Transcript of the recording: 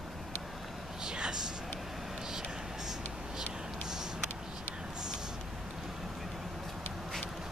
Yes. Yes. Yes. Yes.